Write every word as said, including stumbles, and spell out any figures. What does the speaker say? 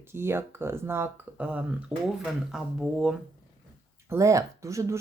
Такі як знак ем, Овен або Лев. Дуже-дуже.